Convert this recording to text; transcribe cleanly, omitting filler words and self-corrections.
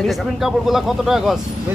Misprint কাপড়গুলো কত টাকা গজ?